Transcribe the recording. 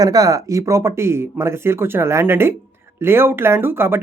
కనుక ఈ ప్రాపర్టీ మనకి సేల్కి వచ్చిన ల్యాండ్ అండి. లేఅవుట్ ల్యాండ్ కాబట్టి.